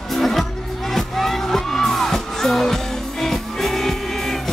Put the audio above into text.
I'd rather let them be. So let me be.